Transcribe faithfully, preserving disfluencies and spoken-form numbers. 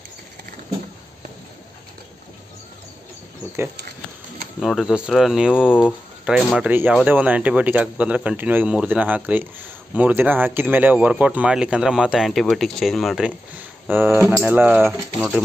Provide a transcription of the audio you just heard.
Okay ನೋಡಿರಿ ದೋಸ್ತರ, ನೀವು ಟ್ರೈ ಮಾಡಿರಿ. ಯಾವುದೇ ಒಂದು ಆ್ಯಂಟಿಬಯೋಟಿಕ್ ಹಾಕ್ಬೇಕಂದ್ರೆ ಕಂಟಿನ್ಯೂ ಆಗಿ ಮೂರು ದಿನ ಹಾಕಿರಿ. ಮೂರು ದಿನ ಹಾಕಿದ ಮೇಲೆ ವರ್ಕೌಟ್ ಮಾಡ್ಲಿಕ್ಕಂದ್ರೆ ಮತ್ತೆ ಆ್ಯಂಟಿಬಯೋಟಿಕ್ ಚೇಂಜ್ ಮಾಡಿರಿ. ನಾನೆಲ್ಲ ನೋಡಿರಿ.